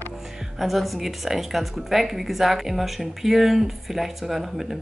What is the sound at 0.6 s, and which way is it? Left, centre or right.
A woman's voice, centre.